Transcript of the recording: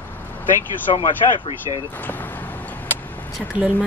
Thank you so much. I appreciate it. شكله.